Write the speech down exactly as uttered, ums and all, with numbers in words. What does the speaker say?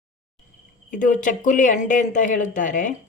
ಇದು ಚಕ್ಕುಲಿ ಅಂಡೆ ಅಂತ ಹೇಳುತ್ತಾರೆ.